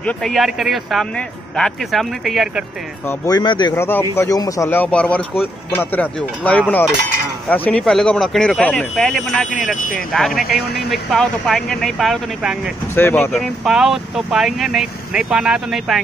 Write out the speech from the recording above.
जो तैयार करेंगे सामने, ग्राहक के सामने तैयार करते हैं। हाँ, वही मैं देख रहा था, आपका जो मसाला है आप बार बार इसको बनाते रहते हो, लाइव बना रहे हो। ऐसे नहीं पहले का बना के नहीं रखा आपने? पहले बना के नहीं रखते हैं। ग्राहक ने कहीं नहीं मिर्च पाओ तो पाएंगे, नहीं पाओ तो नहीं पाएंगे। सही बात है। नहीं पाओ तो पाएंगे, नहीं पाना है तो नहीं पाएंगे।